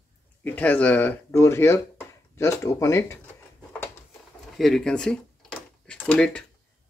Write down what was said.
It has a door here, just open it. Here you can see, just pull it.